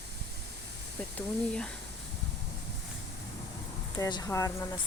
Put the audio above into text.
Петунія. Теж гарна.